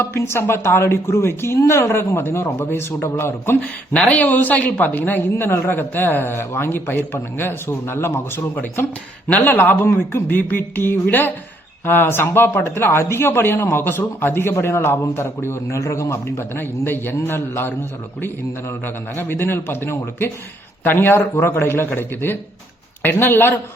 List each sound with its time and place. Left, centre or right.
0.0 s speech: left
3.6 s speech: centre; by 8.2 s left
9.3 s speech: left
16.6 s speech: left
19.1 s speech: left